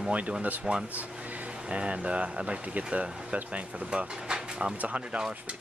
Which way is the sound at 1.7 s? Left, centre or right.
Right.